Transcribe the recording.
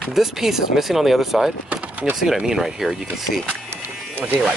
This piece is missing on the other side. And you'll see what I mean right here. You can see. Daylight.